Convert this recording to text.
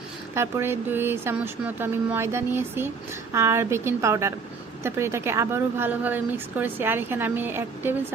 তারপরে 2 চামচ মতো আমি ময়দা নিয়েছি আর বেকিং পাউডার। তারপরে এটাকে আবারও ভালোভাবে মিক্স করেছি। আর এখানে আমি 1 টেবিল